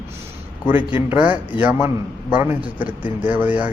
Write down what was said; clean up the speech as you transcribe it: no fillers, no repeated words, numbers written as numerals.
குறிக்கின்ற யமன் பரணி நட்சத்திரத்தின் தேவதையாக.